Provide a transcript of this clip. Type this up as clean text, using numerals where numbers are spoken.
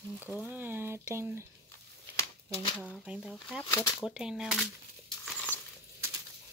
Của Trang Vạn Thọ Pháp của Trang Nông.